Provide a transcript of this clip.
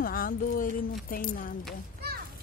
Lado ele não tem nada.